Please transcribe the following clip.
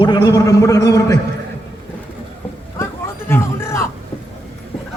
മുമ്പോട്ട് കടന്നു പോരട്ടെ, മുമ്പോട്ട് കടന്നു പോരട്ടെ.